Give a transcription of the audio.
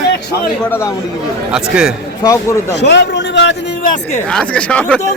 আমি কটা দাম উঠে গেছে। আজকে? সব গরুর দাম। সব রনিবার নিবে আজকে। আজকে সব।